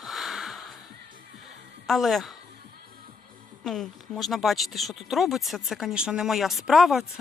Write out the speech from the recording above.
Але, ну, можна бачити, що тут робиться. Це, звісно, не моя справа. Це.